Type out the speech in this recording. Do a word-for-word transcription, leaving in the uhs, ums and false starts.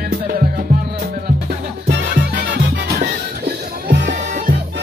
De la Gamarra de la...